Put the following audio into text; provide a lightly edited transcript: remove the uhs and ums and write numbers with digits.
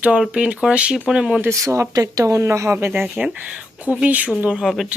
Doll print করা শিপনের মধ্যে soft একটা ওড়না হবে, দেখেন খুবই সুন্দর হবে।